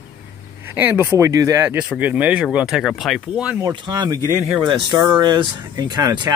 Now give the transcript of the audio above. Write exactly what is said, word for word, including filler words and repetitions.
And before we do that, just for good measure, we're gonna take our pipe one more time and get in here where that starter is and kind of tap.